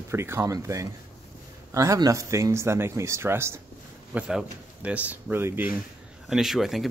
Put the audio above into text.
A pretty common thing. And I have enough things that make me stressed without this really being an issue I think.